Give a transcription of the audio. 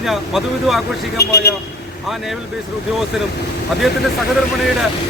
മധുവിധു ആഘോഷിക്കാൻ പോയ ആ നേവൽ ബേസിലെ ഉദ്യോഗസ്ഥനും അദ്ദേഹത്തിന്റെ സഹധർമ്മിണിയുടെ